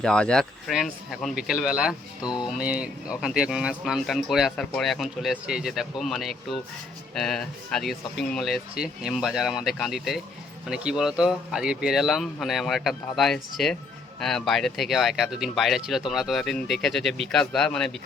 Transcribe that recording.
যাওয়া যাক। ফ্রেন্ডস, এখন বিকেলবেলা, তো আমি ওখান থেকে গঙ্গা স্নান টান করে আসার পরে এখন চলে এসেছি। এই যে দেখো, মানে একটু আজকে শপিং মলে এসেছি, এম বাজার আমাদের কান্দিতে। মানে কি বলতো, আজকে বেরালাম, মানে আমার একটা দাদা এসছে বাইরে থেকে, এতদিন বাইরে ছিল। তোমরা তো এতদিন দেখেছো যে বিকাশ দা, মানে।